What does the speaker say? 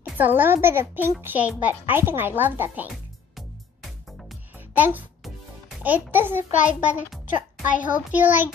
It's a little bit of pink shade, but I think I love the pink. Thanks. Hit the subscribe button. I hope you like.